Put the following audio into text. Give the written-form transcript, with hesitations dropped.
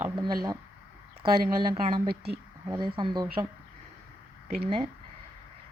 അവിടെ നിന്നെല്ലാം കാര്യങ്ങളെല്ലാം കാണാൻ പറ്റി. വളരെ സന്തോഷം. പിന്നെ.